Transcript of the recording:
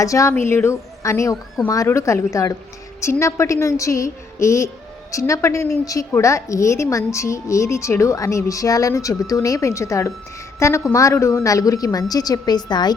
అజామిళుడు అనే ఒక కుమారుడు కలుగుతాడు. చిన్నప్పటి నుంచి కూడా ఏది మంచి ఏది చెడు అనే విషయాలను చెబుతూనే పెంచుతాడు. తన కుమారుడు నలుగురికి మంచి చెప్పే స్థాయికి.